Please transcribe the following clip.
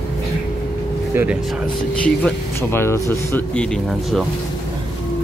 6点37分，出发的是4103次哦。